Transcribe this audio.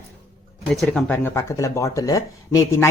வச்சிருக்கேன் பாருங்க பக்கத்தில் பாட்டில். நேற்று.